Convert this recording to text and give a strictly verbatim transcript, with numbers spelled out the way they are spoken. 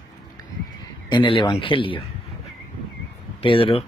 En el Evangelio, Pedro.